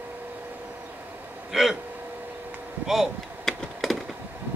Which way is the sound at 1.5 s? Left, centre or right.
Centre.